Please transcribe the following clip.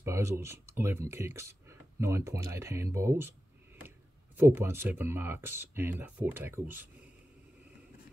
Disposals, 11 kicks, 9.8 handballs, 4.7 marks and 4 tackles.